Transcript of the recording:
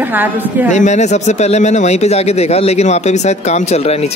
हाथ उसके नहीं, मैंने सबसे पहले वहीं पे जाके देखा, लेकिन वहाँ पे भी शायद काम चल रहा है नीचे।